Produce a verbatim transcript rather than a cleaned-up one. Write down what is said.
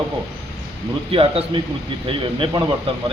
લોકો મૃત્યુ, આકસ્મિક મૃત્યુ થયું, એમને પણ વળતર મળે.